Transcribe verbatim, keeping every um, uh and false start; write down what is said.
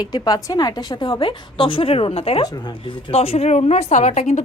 দেখতে পাচ্ছেন। আর এটার সাথে হবে তসরের ওড়না, তাই না? হ্যাঁ, ডিজিটাল। তসরের ওড়না আর সালোয়ারটা কিন্তু।